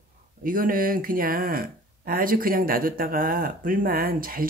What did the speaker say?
이거는 그냥 아주 그냥 놔뒀다가 물만 잘